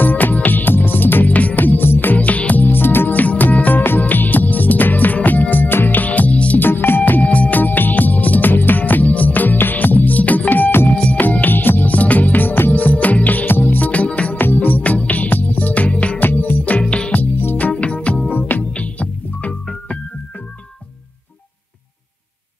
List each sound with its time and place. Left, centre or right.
0.0 s music: left
2.1 s music: left
6.6 s music: left
11.0 s music: left
14.3 s music: left
16.2 s music: left
18.3 s music: left